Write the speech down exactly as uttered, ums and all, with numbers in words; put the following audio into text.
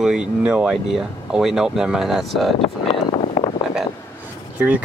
No idea. Oh wait, nope, never mind. That's a different man. My bad. Here he